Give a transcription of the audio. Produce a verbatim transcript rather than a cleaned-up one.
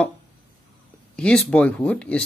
His boyhood is.